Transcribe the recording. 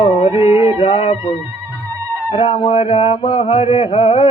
Hare Ram Ram Ram Hare Hare.